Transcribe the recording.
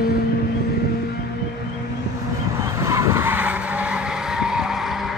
(no speech)